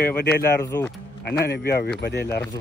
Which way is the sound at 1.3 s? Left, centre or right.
Left.